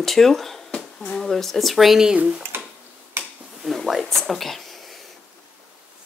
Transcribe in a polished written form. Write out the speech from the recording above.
Two. Oh, it's rainy and no lights. Okay.